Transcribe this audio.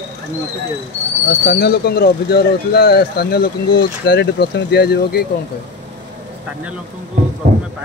ଅନୁମତି ଦିଆଯାଉଛି। ସ୍ଥାନୀୟ ଲୋକଙ୍କର ଅଭିଯୋଗ ରହୁଥିଲା, ସ୍ଥାନୀୟ ଲୋକଙ୍କୁ ପ୍ରାୟୋରିଟି ପ୍ରଥମେ ଦିଆଯିବ କି କ'ଣ କହିବେ? ସ୍ଥାନୀୟ ଲୋକଙ୍କୁ ପ୍ରଥମେ।